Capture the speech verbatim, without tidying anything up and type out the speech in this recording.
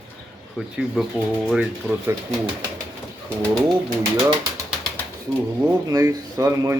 Хотів би поговорити про таку хворобу, як суглобний сальмонельоз.